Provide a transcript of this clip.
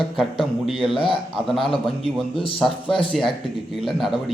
கட்ட முடியலை. அதனால் வங்கி வந்து சர்ஃபேசி ஆக்டுக்கு கீழே நடவடிக்கை.